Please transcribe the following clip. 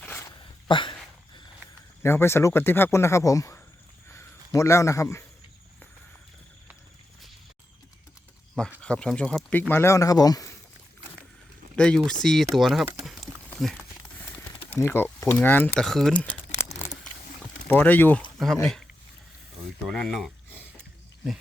ไป เดี๋ยวไปสรุปกันตี้พักปุ้นนะครับผม หมดแล้วนะครับ มาครับท่านผู้ชมครับ ปิ๊กมาแล้วนะครับผม ได้อยู่สี่ตั๋วนะครับ นี่ นี่ก็ผลงานตะคืน ปอได้อยู่นะครับนี่ เออ ตั๋วนั้นเนาะ นี่